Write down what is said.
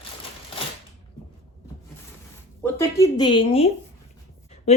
Отакі дині. Ви